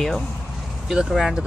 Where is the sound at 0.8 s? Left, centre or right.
Centre.